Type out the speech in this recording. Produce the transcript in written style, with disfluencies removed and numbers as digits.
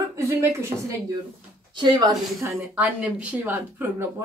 Üzülme köşesine gidiyorum. Şey vardı bir tane. Annem bir şey vardı program.